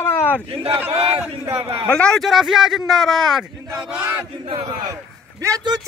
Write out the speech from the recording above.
जिंदाबाद जिंदाबाद। बलदाऊ चौरसिया जिंदाबाद जिंदाबाद जिंदाबाद। बेचू।